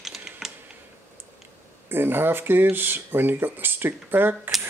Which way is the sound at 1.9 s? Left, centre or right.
Right.